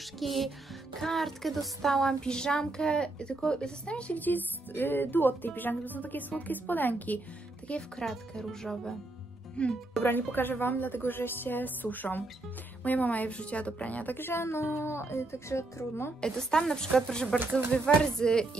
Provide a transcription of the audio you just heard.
Kartkę dostałam, piżamkę, tylko zastanawiam się, gdzie jest dół od tej piżamki, bo są takie słodkie spodenki, takie w kratkę różowe. Dobra, nie pokażę wam, dlatego że się suszą. Moja mama je wrzuciła do prania, także no, także trudno. Dostałam na przykład, proszę bardzo, wywar z